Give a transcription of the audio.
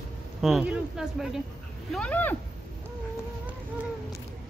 हाँ। ये लो, last bite है, लो ना।